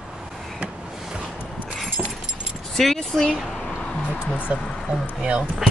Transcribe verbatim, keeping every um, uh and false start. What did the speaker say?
Seriously? I make myself a pale.